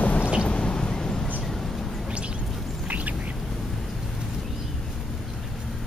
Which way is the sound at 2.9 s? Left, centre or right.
Right.